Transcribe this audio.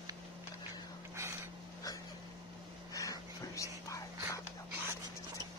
First part of the body to.